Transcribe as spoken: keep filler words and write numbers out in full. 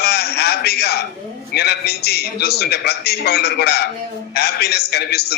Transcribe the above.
హ్యాపీగా నిన్నటి నుంచి చూస్తుంటే ప్రతి ఫౌండర్ కూడా హ్యాపీనెస్ కనిపిస్తుంది.